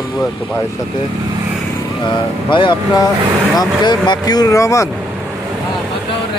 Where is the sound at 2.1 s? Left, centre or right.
Left.